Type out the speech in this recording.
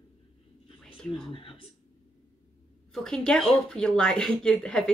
Wake him up. Fucking get up, you like, you heavy.